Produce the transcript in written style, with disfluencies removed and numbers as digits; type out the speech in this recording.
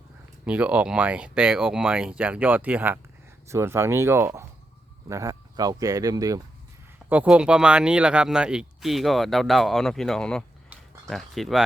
นี่ก็ออกใหม่ แตกออกใหม่จากยอดที่หัก ส่วนฝั่งนี้ก็ นะฮะเก่าแก่เดิมๆ ก็คงประมาณนี้แหละครับนะอีกกี้ก็เดาๆเอาเนาะพี่น้องเนาะ นะคิดว่า